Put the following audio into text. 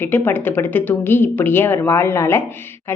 படுத்து படுத்து தூங்கி இப்படியே அவர் வாழ்நாளை.